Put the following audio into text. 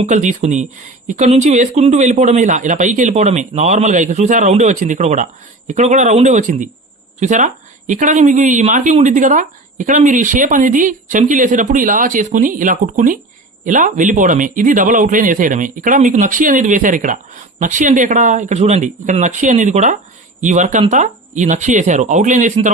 ముక్కలు తీసుకుని ఇక్కడ నుంచి వేసుకుంటూ వెళ్ళిపోవడమే, ఇలా ఇలా పైకి వెళ్ళిపోవడమే నార్మల్గా. ఇక్కడ చూసారా రౌండే వచ్చింది, ఇక్కడ కూడా రౌండే వచ్చింది చూసారా. ఇక్కడ మీకు ఈ మార్కింగ్ ఉండిద్ది కదా, ఇక్కడ మీరు ఈ షేప్ అనేది చమ్కీలు వేసేటప్పుడు ఇలా చేసుకుని ఇలా కుట్టుకుని ఇలా వెళ్ళిపోవడమే. ఇది డబుల్ అవుట్లైన్ వేసేయడమే. ఇక్కడ మీకు నక్షి అనేది వేశారు. ఇక్కడ నక్షి అంటే ఇక్కడ చూడండి, ఇక్కడ నక్షి అనేది కూడా ఈ వర్క్ అంతా ఈ నక్షి వేశారు. అవుట్లైన్ వేసిన తర్వాత.